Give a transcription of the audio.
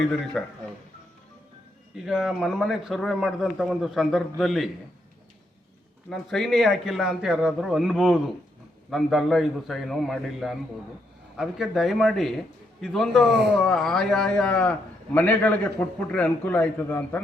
ಇದ್ರಿ ಸರ್. ಈಗ ಮನೆ ಮನೆಗೆ ಸರ್ವೆ ಮಾಡಿದಂಥ ಒಂದು ಸಂದರ್ಭದಲ್ಲಿ ನಾನು ಸೈನೇ ಹಾಕಿಲ್ಲ ಅಂತ ಯಾರಾದರೂ ಅನ್ಬೋದು, ನಂದಲ್ಲ ಇದು ಸೈನು ಮಾಡಿಲ್ಲ ಅನ್ಬೋದು. ಅದಕ್ಕೆ ದಯಮಾಡಿ ಇದೊಂದು ಆಯಾಯ ಮನೆಗಳಿಗೆ ಕೊಟ್ಬಿಟ್ರೆ ಅನುಕೂಲ ಆಯ್ತದ ಅಂತ.